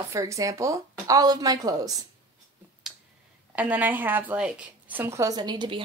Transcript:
For example, all of my clothes. And then I have like some clothes that need to be